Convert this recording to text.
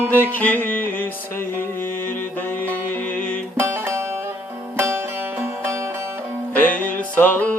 Seyir değil. Eğil sal.